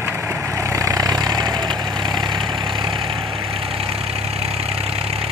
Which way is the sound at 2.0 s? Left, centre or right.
Right.